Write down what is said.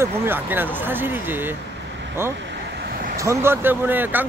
봄이 왔긴 해서 사실이지. 어? 전두환 때문에.